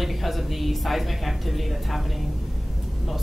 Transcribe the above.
Because of the seismic activity that's happening most.